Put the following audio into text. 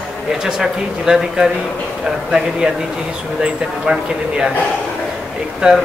याच्यासाठी जिल्हाधिकारी रत्नागिरी यांनी जी ही सुविधा इथे निर्माण केलेली आहे, एकतर.